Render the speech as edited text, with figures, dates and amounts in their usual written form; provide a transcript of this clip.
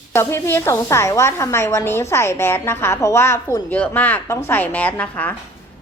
เดี๋ยวพี่ๆสงสัยว่าทำไมวันนี้ใส่แมสนะคะ เพราะว่าฝุ่นเยอะมากต้องใส่แมสนะคะ